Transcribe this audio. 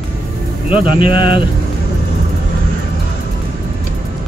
ल धन्यवाद।